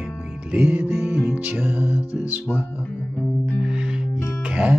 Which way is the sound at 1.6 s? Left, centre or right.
Right.